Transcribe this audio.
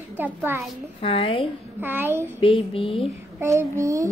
Japan. Hi. Hi. Baby. Baby.